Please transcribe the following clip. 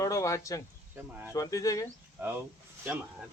થોડો વાત છે. કેમ આયા? શાંતિ છે કે? હવ, કેમ આયા?